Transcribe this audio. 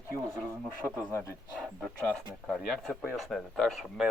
Хотів зрозуміти, що це значить дочасний кар. Як це пояснити? Так, щоб ми